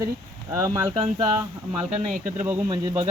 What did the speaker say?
तरी मालकांना एकत्र बघू म्हणजे बघा.